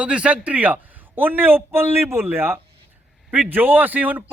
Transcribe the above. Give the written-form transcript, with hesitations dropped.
اوہدی سیکرٹری آ، اوہنے اوپنلی بولیا وی جو اسیں ہن۔